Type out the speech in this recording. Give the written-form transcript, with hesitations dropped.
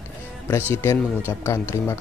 Presiden mengucapkan terima